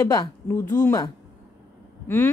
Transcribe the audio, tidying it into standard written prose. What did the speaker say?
Ebe a n'ụdaume a.